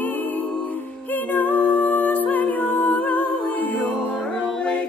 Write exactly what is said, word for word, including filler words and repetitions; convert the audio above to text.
He knows when you're awake. You're awake.